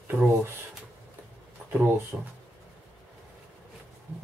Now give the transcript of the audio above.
Трос к тросу.